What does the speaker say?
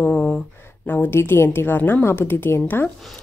ನಾವು ದೀದಿ ಅಂತೀವಿ ಅವ್ರನ್ನ, ಮಾಬು ದೀದಿ ಅಂತ.